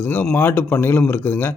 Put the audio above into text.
மாட்டு பண்ணைகளும் இருக்குதுங்க.